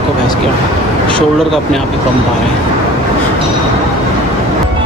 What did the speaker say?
को भैंस क्या शोल्डर का अपने आप ही पंप आ रहा है।